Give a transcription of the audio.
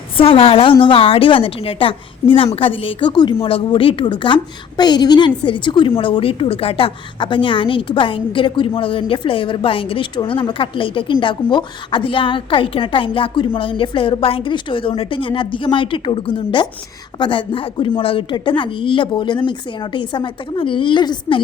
സവാള ഒന്ന് വാടി വന്നിട്ടുണ്ട് കേട്ടോ. ഇനി നമുക്കതിലേക്ക് കുരുമുളക് പൊടി ഇട്ട് കൊടുക്കാം. അപ്പോൾ എരിവിനനുസരിച്ച് കുരുമുളക് പൊടി ഇട്ട് കൊടുക്കാം കേട്ടോ. അപ്പം എനിക്ക് ഭയങ്കര കുരുമുളകിന്റെ ഫ്ലേവർ ഭയങ്കര ഇഷ്ടമാണ്. നമ്മൾ കട്ട്ലേറ്റൊക്കെ ഉണ്ടാക്കുമ്പോൾ അതിൽ ആ കഴിക്കണ ടൈമിൽ ആ കുരുമുളകിന്റെ ഫ്ലേവർ ഭയങ്കര ഇഷ്ടമായതുകൊണ്ടിട്ട് ഞാൻ അധികമായിട്ട് ഇട്ട് കൊടുക്കുന്നുണ്ട്. അപ്പോൾ അത് കുരുമുളക് ഇട്ടിട്ട് നല്ലപോലെ ഒന്ന് മിക്സ് ചെയ്യണം കേട്ടോ. ഈ സമയത്തൊക്കെ നല്ലൊരു സ്മെല്ല്.